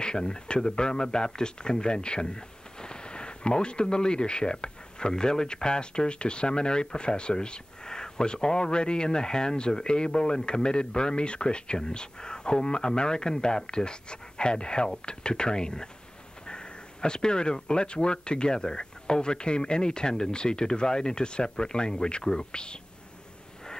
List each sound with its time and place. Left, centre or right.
0.0 s speech: left
16.4 s a sound: left
17.6 s speech: left